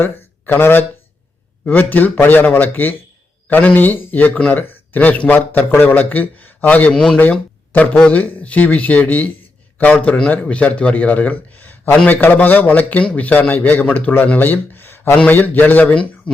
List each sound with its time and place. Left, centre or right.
0.0 s speech: left
6.9 s speech: centre
7.2 s speech: left